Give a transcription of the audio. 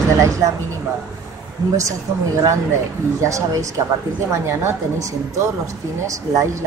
De La Isla Mínima. Un besazo muy grande y ya sabéis que a partir de mañana tenéis en todos los cines La Isla.